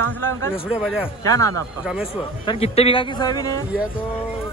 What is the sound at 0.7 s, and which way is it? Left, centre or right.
Speech, centre.